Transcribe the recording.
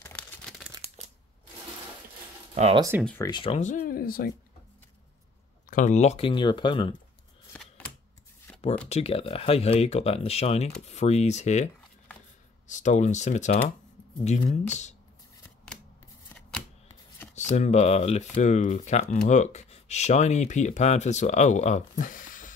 Oh, that seems pretty strong, isn't it? It's like kind of locking your opponent. Work together. Hey, hey, got that in the shiny. Got Freeze here. Stolen Scimitar. Goons. Simba, LeFou, Captain Hook. Shiny Peter Pan for this one. Oh, oh.